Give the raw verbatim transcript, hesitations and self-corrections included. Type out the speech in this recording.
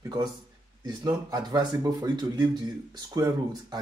because it's not advisable for you to leave the square root.